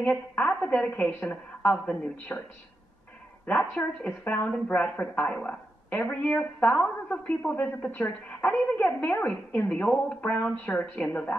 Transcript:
It at the dedication of the new church. That church is found in Bradford, Iowa. Every year, thousands of people visit the church and even get married in the old brown church in the valley.